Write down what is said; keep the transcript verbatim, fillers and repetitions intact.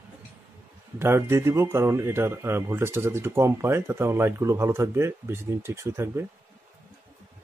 Diode দিয়ে দিব, কারণ এটার ভোল্টেজটা যাতে একটু কম পায়, তাতে আমার লাইটগুলো ভালো থাকবে, বেশি দিন টেকসই থাকবে।